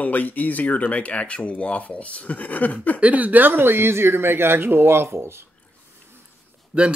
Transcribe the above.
Easier to make actual waffles. It is definitely easier to make actual waffles than